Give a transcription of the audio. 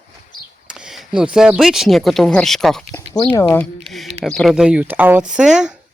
Ну, це обичні, як ото в горшках, поняла, продають. А оце.